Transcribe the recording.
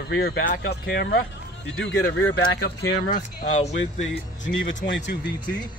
Rear backup camera. You do get a rear backup camera with the Geneva 22 VT.